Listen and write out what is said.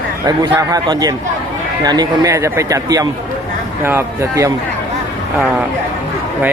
ไปบูชาพระตอนเย็น งานนี้คุณแม่จะไปจัดเตรียม นะครับจะเตรียม ไว้